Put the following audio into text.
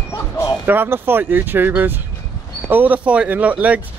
They're having a fight, YouTubers. All the fighting, look, legs.